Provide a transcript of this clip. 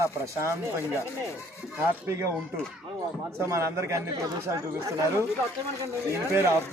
ప్రశాంతంగా హ్యాపీగా ఉంటూ సో మనందరికీ అన్ని ప్రదేశాలు చూపిస్తున్నారు. దీని పేరు.